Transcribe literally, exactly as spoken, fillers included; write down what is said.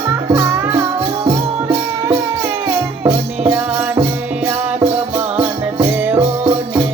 ખાવું રે. દુનિયાની આંખમાં દેવોની.